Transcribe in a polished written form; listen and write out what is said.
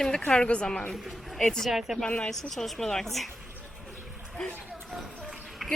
Şimdi kargo zamanı. E-ticaret yapanlar için çalışma vakti.